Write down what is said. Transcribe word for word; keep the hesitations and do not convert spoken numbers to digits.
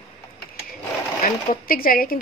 আমি প্রত্যেক জায়গায় কিন্তু।